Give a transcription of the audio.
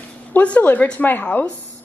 Was delivered to my house.